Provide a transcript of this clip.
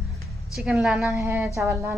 Chicken लाना है, चावल लाना।